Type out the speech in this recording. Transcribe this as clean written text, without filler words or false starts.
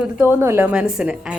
ഇത് തോന്നുമല്ലോ മനസ്സിന്.